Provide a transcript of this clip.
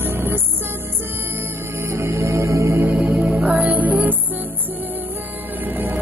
Hissettim, öyle hissettim.